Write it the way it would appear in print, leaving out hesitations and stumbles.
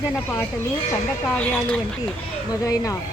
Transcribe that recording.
పాటలు, ఖండకావ్యాలు వంటి మొదలైన.